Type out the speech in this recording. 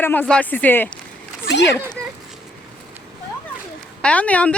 Yaramazlar sizi. Sizi yerim. Ayağın mı yandı?